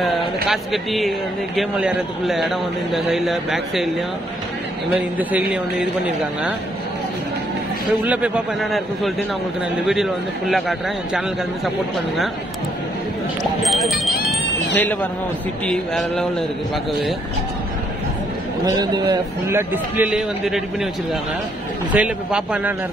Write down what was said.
வந்து காசு கட்டி வந்து கேம் விளையாடுறதுக்குள்ள இடம் வந்து இந்த சைடில் பேக் சைட்லேயும் இந்த மாதிரி இந்த சைட்லேயும் வந்து இது பண்ணியிருக்காங்க. போய் உள்ளே போய் பார்ப்போம் என்னென்ன இருக்குன்னு சொல்லிட்டு நான் உங்களுக்கு இந்த வீடியோவில் வந்து ஃபுல்லாக காட்டுறேன். என் சேனலுக்கு வந்து சப்போர்ட் பண்ணுங்கள். இந்த சைடில் பாருங்கள், ஒரு சிட்டி வேறு லெவலில் இருக்குது பார்க்கவே. இந்த மாதிரி வந்து ஃபுல்லாக டிஸ்பிளேலேயே வந்து ரெடி பண்ணி வச்சுருக்காங்க. இந்த சைடில் போய் பார்ப்போம் என்னென்ன.